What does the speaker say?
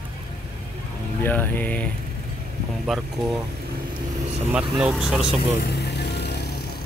Ang biyahe, ang barko sa Matnog, Sorsogon.